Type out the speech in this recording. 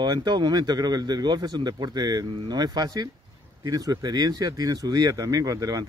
En todo momento creo que el golf es un deporte, no es fácil, tiene su experiencia, tiene su día también cuando te levantas.